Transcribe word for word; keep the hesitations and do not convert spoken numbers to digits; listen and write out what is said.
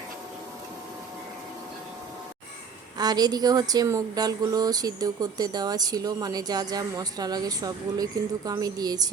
আর এদিকে হচ্ছে মুগ ডালগুলো সিদ্ধ করতে দেওয়া ছিল, মানে যা যা মশলা লাগে সবগুলোই কিন্তু আমি দিয়েছি।